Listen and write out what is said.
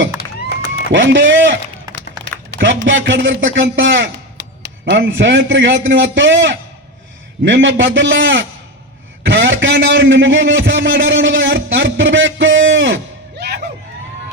ಒಂದು ಕಬ್ಬ ಕಡ್ದಿರ್ತಕ್ಕಂಥ ನನ್ನ ಸ್ನೇಹಿತರಿಗೆ ಹೇಳ್ತೀನಿ, ಇವತ್ತು ನಿಮ್ಮ ಬದಲ ಕಾರ್ಖಾನೆ ಅವ್ರು ನಿಮಗೂ ಮೋಸ ಮಾಡ್ಯಾರ ಅನ್ನೋದು ಅರ್ಥ ಇರ್ಬೇಕು.